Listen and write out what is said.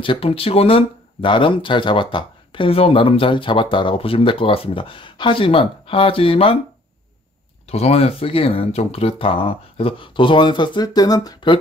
제품 치고는 나름 잘 잡았다. 펜소음 나름 잘 잡았다라고 보시면 될 것 같습니다. 하지만 도서관에서 쓰기에는 좀 그렇다. 그래서 도서관에서 쓸 때는